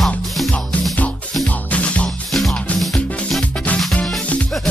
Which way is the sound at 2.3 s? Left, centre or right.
Centre.